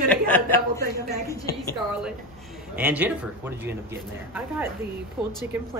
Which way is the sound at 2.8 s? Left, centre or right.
Centre.